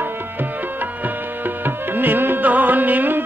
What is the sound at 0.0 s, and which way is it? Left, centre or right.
Music, right.